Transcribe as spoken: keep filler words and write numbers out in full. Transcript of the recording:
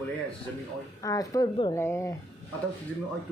Boleh ya sesame oil? Ah, boleh. Atau sesame oil.